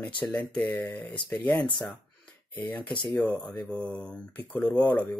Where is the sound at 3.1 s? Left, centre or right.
Left.